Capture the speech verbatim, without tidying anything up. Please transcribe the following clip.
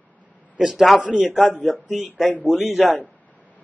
કે સ્ટાફની એકાદ વ્યક્તિ કંઈક બોલી જાય.